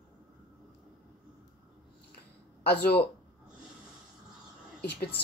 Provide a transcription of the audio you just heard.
Also, ich